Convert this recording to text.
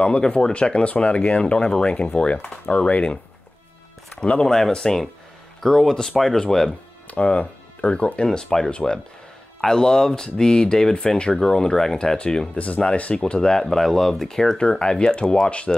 I'm looking forward to checking this one out again. Don't have a ranking for you, or a rating. Another one I haven't seen, Girl with the Spider's Web, or Girl in the Spider's Web. I loved the David Fincher Girl in the Dragon Tattoo. This is not a sequel to that, but I love the character. I have yet to watch